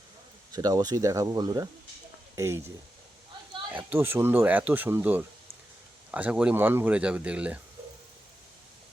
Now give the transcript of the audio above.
সেটা অবশ্যই দেখাবো বন্ধুরা। এই যে এত সুন্দর, এত সুন্দর, আশা করি মন ভরে যাবে দেখলে।